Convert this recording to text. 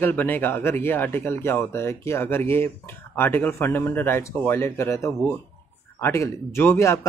बनेगा, अगर ये आर्टिकल क्या होता है कि अगर ये article fundamental rights को वायलेट कर रहा है तो वो आर्टिकल जो भी आपका।